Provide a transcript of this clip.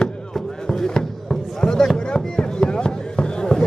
Arada göremiyorum ya.